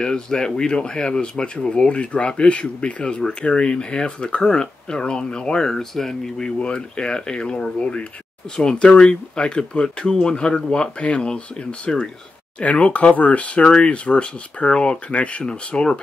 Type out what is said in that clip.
is that we don't have as much of a voltage drop issue because we're carrying half the current along the wires than we would at a lower voltage. So in theory, I could put two 100 watt panels in series. And we'll cover series versus parallel connection of solar